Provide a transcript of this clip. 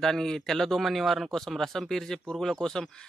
దాని తెల్లదోమ నివారణ కోసం, రసం పీల్చే పురుగుల కోసం.